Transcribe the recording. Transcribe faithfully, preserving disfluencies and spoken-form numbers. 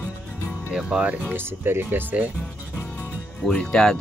एक और इसी तरीके से उल्टा।